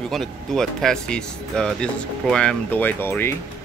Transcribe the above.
We're going to do a test. This is Pro-Am Doei Dory.